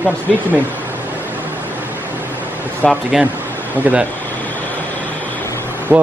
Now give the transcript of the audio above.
Come speak to me. It stopped again. Look at that. Whoa.